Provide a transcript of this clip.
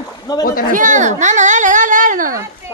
Sí, no, no, no, dale, dale, dale, no, no.